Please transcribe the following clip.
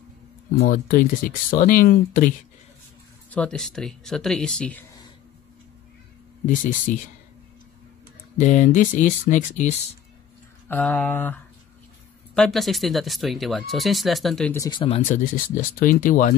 Mod 26. So, ano yung 3? So, what is 3? So, 3 is C. This is C. Then, this is, next is, 5 plus 16, that is 21. So, since less than 26 naman, so this is just 21.